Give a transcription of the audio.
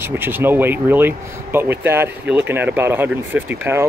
Which is no weight really, but with that you're looking at about 150 pounds.